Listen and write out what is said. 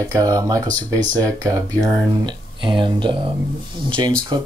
Michael Subasic, Björn, and James Cook.